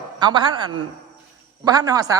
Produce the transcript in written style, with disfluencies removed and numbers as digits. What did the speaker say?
เอาบ่ทันอัน บ่ทันได้ฮอด